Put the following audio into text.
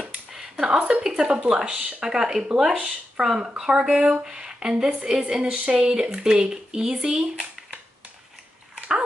And I also picked up a blush. I got a blush from Cargo, and this is in the shade Big Easy. I